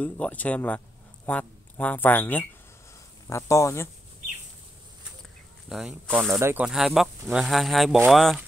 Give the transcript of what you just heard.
Gọi cho em là hoa hoa vàng nhé, lá to nhé. Đấy, còn ở đây còn hai bóc, hai bó.